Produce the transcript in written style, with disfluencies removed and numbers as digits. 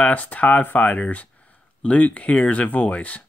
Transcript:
Class TIE fighters, Luke hears a voice.